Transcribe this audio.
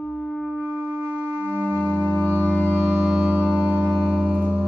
(no speech)